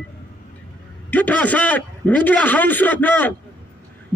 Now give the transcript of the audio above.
Tiprasa media house rokno.